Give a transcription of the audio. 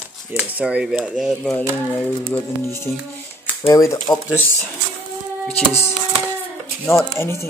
Yeah, sorry about that, but anyway, we've got the new thing. We're with the Optus, which is not anything.